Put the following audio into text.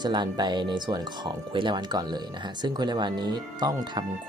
จะ run ไปในส่วนของ quest รายวันก่อนเลยนะฮะ ซึ่ง quest รายวันนี้ต้องทำ